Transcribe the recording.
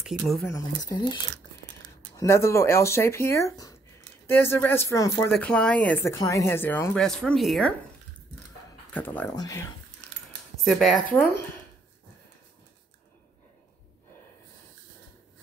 Keep moving, I'm almost finished. Another little L shape here. There's the restroom for the clients. The client has their own restroom here. Got the light on here. It's their bathroom.